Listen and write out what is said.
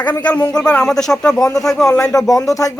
আগামীকাল মঙ্গলবার আমাদের শপটা বন্ধ থাকবে, অনলাইনটা বন্ধ থাকবে।